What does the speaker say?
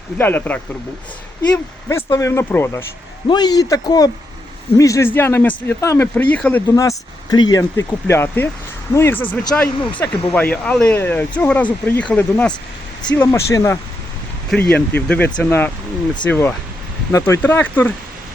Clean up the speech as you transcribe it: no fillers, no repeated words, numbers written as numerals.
Ляля трактор був. І виставив на продаж. Ну і тако між різдвяними святами приїхали до нас клієнти купляти. Ну, як зазвичай, ну, всяке буває, але цього разу приїхали до нас ціла машина клієнтів дивитися на той трактор.